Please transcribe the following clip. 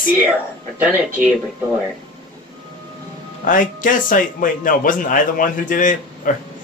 Yeah. I've done it to you before. I guess I... Wait, no, wasn't I the one who did it? Or...